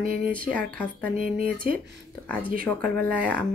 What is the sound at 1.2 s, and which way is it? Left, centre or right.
Speech, right.